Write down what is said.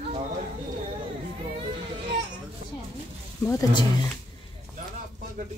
बहुत अच्छे हैं।